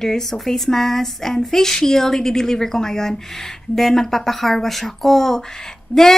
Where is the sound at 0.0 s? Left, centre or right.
Centre.